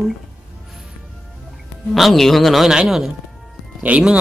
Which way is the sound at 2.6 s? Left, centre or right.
Centre.